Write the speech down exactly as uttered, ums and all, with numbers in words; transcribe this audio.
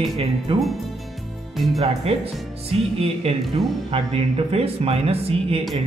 L two in brackets C A L two at the interface minus C A L.